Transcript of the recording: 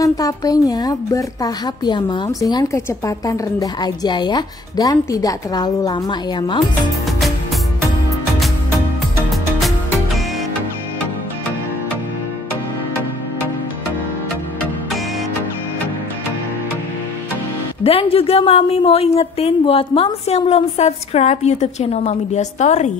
Tapenya bertahap ya Mams, dengan kecepatan rendah aja ya, dan tidak terlalu lama ya Mams. Dan juga Mami mau ingetin buat Mams yang belum subscribe YouTube channel Mami Dia Story,